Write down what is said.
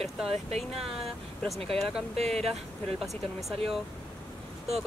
Pero estaba despeinada, pero se me cayó la campera, pero el pasito no me salió. Todo.